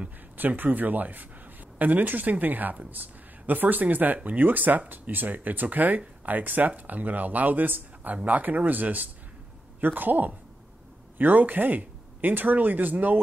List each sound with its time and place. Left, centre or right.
0.4 s speech: right